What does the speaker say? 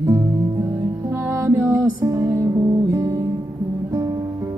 이별하며 살고 있구나.